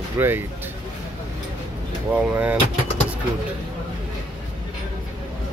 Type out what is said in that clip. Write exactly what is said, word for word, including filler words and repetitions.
Great. Wow, man, it's good.